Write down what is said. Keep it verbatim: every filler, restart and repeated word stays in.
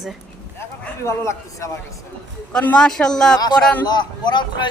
এখন খুবই ভালো লাগতেছে আমার কাছে। কারণ মাশাআল্লাহ পরান। পরান।